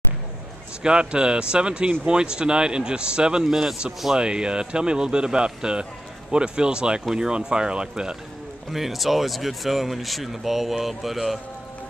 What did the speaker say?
Scott, 17 points tonight in just 7 minutes of play. Tell me a little bit about what it feels like when you're on fire like that. I mean, it's always a good feeling when you're shooting the ball well, but